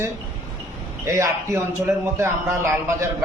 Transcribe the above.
এই 8টি অঞ্চলের মধ্যে আমরা লালবাজার।